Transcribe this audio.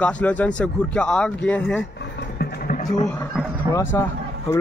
काशलोचन से घूर के आ गए हैं, तो थोड़ा सा हम।